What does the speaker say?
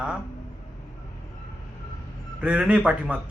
प्रेरणे पाठीमागची.